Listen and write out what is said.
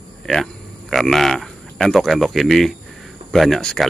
Ya, karena entok-entok ini banyak sekali.